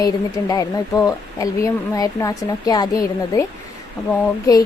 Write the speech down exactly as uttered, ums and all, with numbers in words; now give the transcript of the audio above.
ഇരുന്നിട്ടുണ്ടായിരുന്നു. ഇപ്പോൾ എൽവിയും ഏട്ടനും അച്ഛനൊക്കെ ആദ്യം ഇരുന്നത്. അപ്പോൾ കേക്ക്.